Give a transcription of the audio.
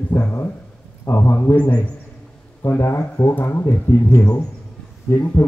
Sở ở Hoàng Nguyên này, con đã cố gắng để tìm hiểu những thông.